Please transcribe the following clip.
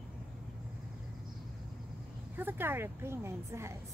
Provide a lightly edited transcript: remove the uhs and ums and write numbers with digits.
Hildegard of Bingen says,